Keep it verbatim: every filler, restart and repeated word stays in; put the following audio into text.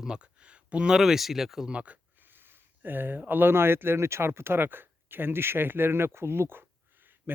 Bunları vesile kılmak, Allah'ın ayetlerini çarpıtarak kendi şeyhlerine kulluk.